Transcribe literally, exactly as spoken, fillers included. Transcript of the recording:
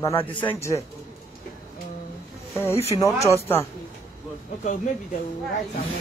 Na the same gel. Eh, if you not trust her. Okay, maybe they will write am.